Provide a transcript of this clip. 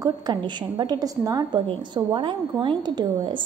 Good condition, but it is not working. So what I'm going to do is,